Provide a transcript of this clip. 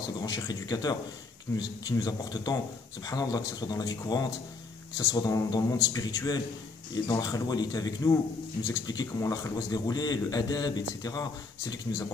Ce grand cheikh éducateur qui nous apporte tant, subhanallah, que ce soit dans la vie courante, que ce soit dans le monde spirituel. Et dans la khalwa, il était avec nous, il nous expliquait comment la khalwa se déroulait, le adab, etc. C'est lui qui nous apporte.